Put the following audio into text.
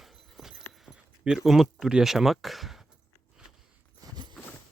Bir umuttur yaşamak.